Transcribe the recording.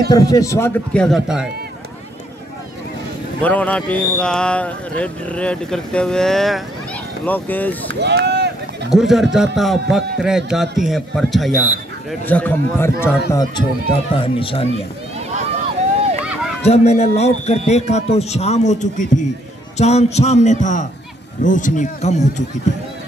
तरफ से स्वागत किया जाता है। बरोना टीम का रेड रेड करते हुए लोकेश। गुजर जाता वक्त रह जाती है परछाइयां, जख्म भर जाता छोड़ जाता है निशानियां। जब मैंने लौट कर देखा तो शाम हो चुकी थी, चांद सामने था, रोशनी कम हो चुकी थी।